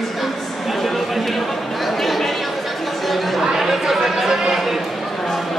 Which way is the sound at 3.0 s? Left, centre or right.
Centre.